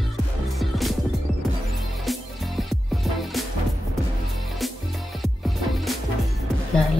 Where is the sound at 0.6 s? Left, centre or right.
Centre.